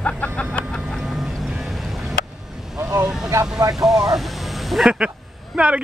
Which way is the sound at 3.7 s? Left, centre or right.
Centre.